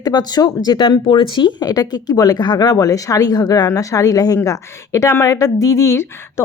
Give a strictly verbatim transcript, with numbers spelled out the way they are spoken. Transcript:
দেখতে পাচ্ছ যেটা আমি পরেছি, এটাকে কি বলে, ঘাগরা বলে, শাড়ি ঘাগরা না শাড়ি লেহেঙ্গা। এটা আমার একটা দিদির। তো।